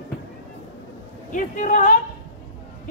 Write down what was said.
Istirahat.